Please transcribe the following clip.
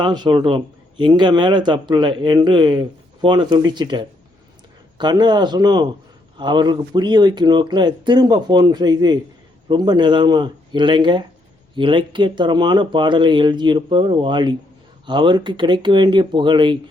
தான் சொல்கிறோம், எங்கள் மேலே தப்பு இல்லை என்று ஃபோனை துண்டிச்சிட்டார். கண்ணதாசனும் அவர்களுக்கு புரிய வைக்கும் நோக்கில் திரும்ப ஃபோன் செய்து ரொம்ப நிதானமாக, இல்லைங்க, இலக்கியத்தரமான பாடலை எழுதியிருப்பவர் வாலி, அவருக்கு கிடைக்க வேண்டிய புகழை